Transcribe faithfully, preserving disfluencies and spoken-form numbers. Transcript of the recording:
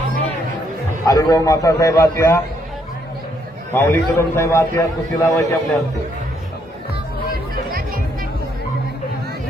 हरिभाऊ मासा साहेब आत या. माऊली कदम साहेब आत या. कुस्ती लावायची आपल्या हस्ते.